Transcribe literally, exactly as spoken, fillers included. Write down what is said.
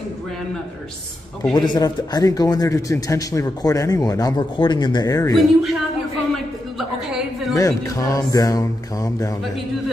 Grandmothers. Okay? But what does that have to? I didn't go in there to, to intentionally record anyone. I'm recording in the area. When you have your phone like, okay, then let Ma'am, me do this. calm down, calm down, ma'am. Let me do this.